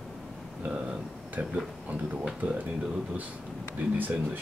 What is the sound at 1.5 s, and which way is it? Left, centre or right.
Speech, right.